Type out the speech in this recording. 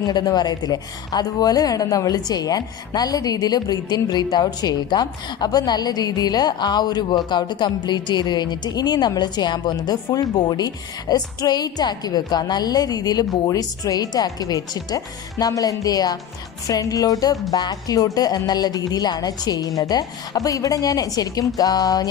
ഇങ്ങോട്ടെന്ന് പറയത്തില്ലേ, അതുപോലെ വേണം നമ്മൾ ചെയ്യാൻ. നല്ല രീതിയിൽ breath in breath out ചെയ്യുക. അപ്പോൾ നല്ല രീതിയിൽ ആ ഒരു വർക്കൗട്ട് കംപ്ലീറ്റ് ചെയ്ത് കഴിഞ്ഞിട്ട് ഇനി നമ്മൾ ചെയ്യാൻ പോകുന്നത് full body straight ആക്കി വെക്കുക. നല്ല രീതിയിൽ ബോഡി സ്ട്രെയിറ്റ് ആക്കി വെച്ചിട്ട് നമ്മൾ എന്ത് ചെയ്യുക, ഫ്രണ്ടിലോട്ട് ബാക്കിലോട്ട് എന്നുള്ള രീതിയിലാണ് ചെയ്യുന്നത്. അപ്പോൾ ഇവിടെ ഞാൻ ശരിക്കും